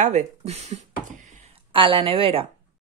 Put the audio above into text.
Ave. A la nevera.